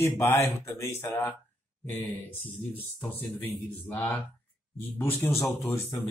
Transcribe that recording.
Bairro também estará, esses livros estão sendo vendidos lá, e busquem os autores também.